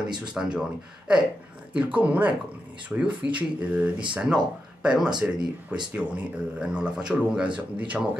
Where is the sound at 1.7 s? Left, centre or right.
Centre.